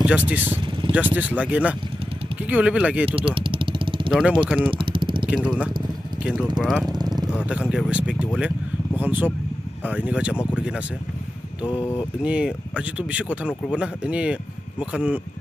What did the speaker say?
Justice, justice lage na. Ki ki hoile bi lage etu tu. Etu karne moi khan candle na, candle para tai khan ke respect dibole moi khan sob enika jama kuri kena ase. To ini aji tu bishi kotha nokuribo na, ini moi khan.